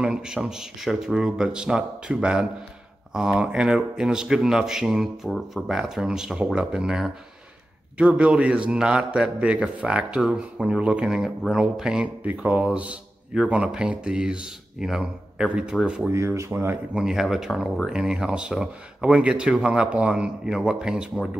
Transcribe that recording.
Some show through, but it's not too bad. And it's good enough sheen for bathrooms to hold up in there. Durability is not that big a factor when you're looking at rental paint, because you're going to paint these, you know, every 3 or 4 years when you have a turnover anyhow. So I wouldn't get too hung up on, you know, what paint's more